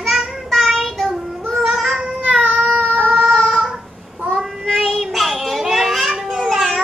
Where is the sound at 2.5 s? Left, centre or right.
Right.